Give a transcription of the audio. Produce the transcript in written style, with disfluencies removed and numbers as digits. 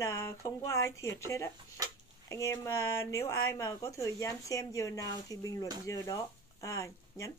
Là không có ai thiệt hết á. Anh em nếu ai mà có thời gian xem giờ nào thì bình luận giờ đó, nhắn.